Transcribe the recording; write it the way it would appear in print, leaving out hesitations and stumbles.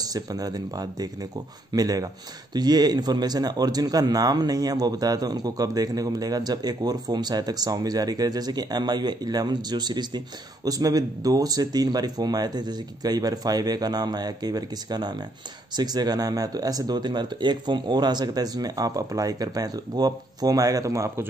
से 15 दिन बाद देखने को मिलेगा। तो ये इन्फॉर्मेशन है। और जिनका नाम नहीं है वो बताया तो उनको कब देखने को मिलेगा, जब एक और फॉर्म शायद तक Xiaomi जारी करे। जैसे कि MIUI 11 जो सीरीज़ थी उसमें भी 2 से 3 बारी फॉर्म आए थे, जैसे कि कई बार 5A का नाम आया, कई बार किसका नाम है, 6A का नाम है, तो ऐसे 2-3 बार। तो एक फॉर्म और आ सकता है जिसमें आप अप्लाई कर पाएँ, तो वो फॉर्म आएगा तो मैं आपको।